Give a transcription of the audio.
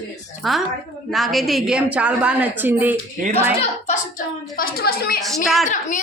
నాకైతే ఈ గేమ్ చాలా బాగా నచ్చింది. First first Start. మీ.